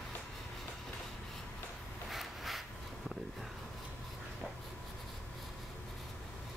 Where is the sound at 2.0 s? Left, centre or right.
Centre.